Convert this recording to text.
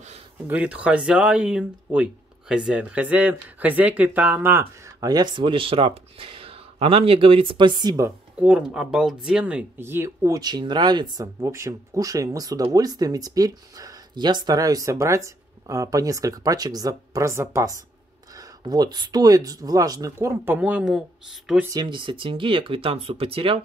Говорит, хозяин. Ой, хозяин, хозяин, хозяйка это она, а я всего лишь раб. Она мне говорит спасибо, корм обалденный, ей очень нравится. В общем, кушаем мы с удовольствием. И теперь я стараюсь брать по несколько пачек про запас. Вот, стоит влажный корм, по-моему, 170 тенге. Я квитанцию потерял.